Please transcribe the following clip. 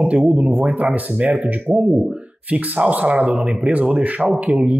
Conteúdo, não vou entrar nesse mérito de como fixar o salário da dona da empresa, vou deixar o que eu li.